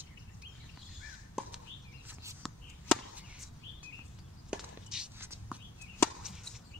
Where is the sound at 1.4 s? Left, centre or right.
Centre.